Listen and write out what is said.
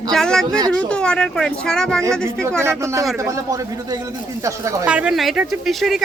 যার লাগবে দ্রুত অর্ডার করেন, সারা বাংলাদেশ থেকে অর্ডার করতে পারবেন। পারলে পরে ভিডিওতে এগুলো কিন্তু 300-400 টাকা হয়। পারবেন না। এটা হচ্ছে মিশরি।